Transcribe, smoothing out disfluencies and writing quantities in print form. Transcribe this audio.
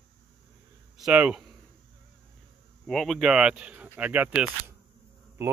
So what we got, I got this